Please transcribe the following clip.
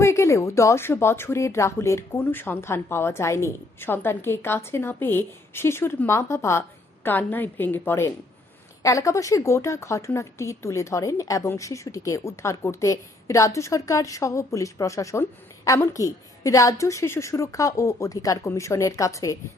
হয়ে গেলেও 10 বছরের রাহুলের কোনো সন্ধান পাওয়া যায়নি। সন্তানকে কাছে না পেয়ে শিশুর মা বাবা কান্নায় ভেঙে পড়েন। এলাকাবাসী গোটা ঘটনাটি তুলে ধরেন এবং শিশুটিকে উদ্ধার করতে রাজ্য সরকার সহ পুলিশ প্রশাসন, এমনকি রাজ্য শিশু সুরক্ষা ও অধিকার কমিশনের কাছে।